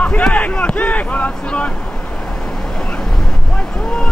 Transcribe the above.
Kick! Kick! Well done, Simo.